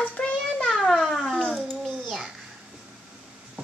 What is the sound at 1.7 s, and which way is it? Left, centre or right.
Babbling, centre.